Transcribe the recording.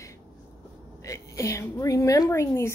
Remembering these